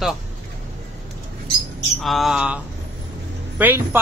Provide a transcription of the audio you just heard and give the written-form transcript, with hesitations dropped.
Ito. Pale.